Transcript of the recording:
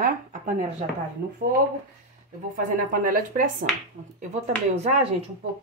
A panela já tá ali no fogo. Eu vou fazer na panela de pressão. Eu vou também usar, gente, um pouco.